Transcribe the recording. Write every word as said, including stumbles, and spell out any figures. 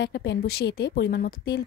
একটা প্যান বসিয়ে এতে পরিমাণ মতো তেল।